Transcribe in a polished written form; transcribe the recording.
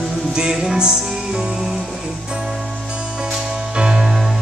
Didn't see.